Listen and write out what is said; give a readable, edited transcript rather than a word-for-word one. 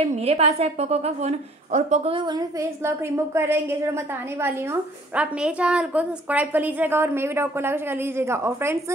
मेरे पास है पोको का फ़ोन और पोको के फ़ोन में face lock remove करेंगे जो मैं बताने वाली हूँ। और आप मेरे चैनल को सब्सक्राइब कर लीजिएगा और मेरे वीडियो को लाइक कर लीजिएगा। और फ्रेंड्स।